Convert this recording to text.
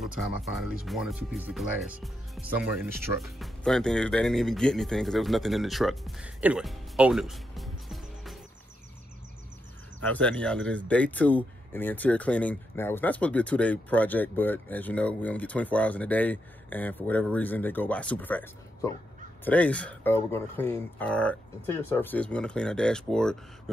Time I find at least one or two pieces of glass somewhere in this truck. Funny thing is they didn't even get anything because there was nothing in the truck. Anyway, old news. I was saying to y'all, it is day 2 in the interior cleaning. Now, it's not supposed to be a 2-day project, but as you know, we only get 24 hours in a day, and for whatever reason, they go by super fast. So today's, we're gonna clean our interior surfaces. We're gonna clean our dashboard.